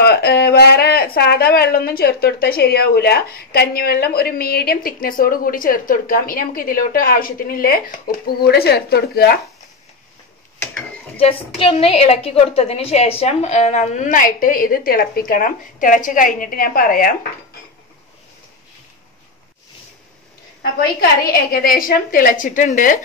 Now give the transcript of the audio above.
വേറെ സാധാ വെള്ളമൊന്നും ചേർത്ത് കൊടുത്താൽ ശരിയാവൂല. കഞ്ഞിവെള്ളം ഒരു മീഡിയം തിക്നെസ്സോട് കൂടി ചേർത്ത് കൊടുക്കാം. ഇനി നമുക്ക് ഇതിലോട്ട് ആവശ്യത്തിനുള്ള ഉപ്പ് കൂടെ ചേർത്ത് കൊടുക്കുക. ജസ്റ്റ് ഒന്ന് ഇളക്കി കൊടുത്തതിന് ശേഷം നന്നായിട്ട് ഇത് തിളപ്പിക്കണം. തിളച്ച് കഴിഞ്ഞിട്ട് ഞാൻ പറയാം. അപ്പോൾ ഈ കറി ഏകദേശം തിളച്ചിട്ടുണ്ട്.